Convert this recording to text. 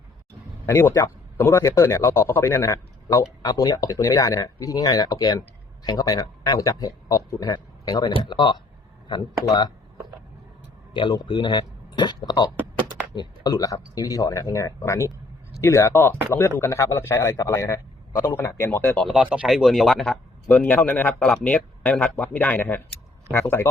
อันนี้ผมจับสมมติว่า taper เนี่ยเราต่อเขาเข้าไปแน่นนะฮะเราเอาตัวนี้ออกจากตัวนี้ไม่ได้นะฮะวิธีง่ายๆนะเอาแกนแทงเข้าไปฮะอ้าหัวจับให้ออกสุดนะฮะแทงเข้าไปนะฮะแล้วก็หันตัว แกนลงกับพื้นนะฮะแล้วก็ตอก นี่ก็หลุดแล้วครับนี่วิธีถอดนะฮะง่ายๆประมาณนี้ที่เหลือก็ลองเลือกดูกันนะครับว่าเราจะใช้อะไรกับอะไรนะฮะเราต้องรู้ขนาดแกนมอเตอร์ก่อนแล้วก็ต้องใช้เวอร์เนียวัดนะครับเวอร์เนียเท่านั้นนะครับตลับเมตรไม้บรรทัดวัดไม่ได้นะฮะหากสงสัยก็